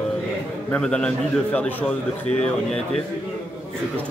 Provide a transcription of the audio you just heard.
Même dans l'envie de faire des choses, de créer, on y a été. Ce que je trouve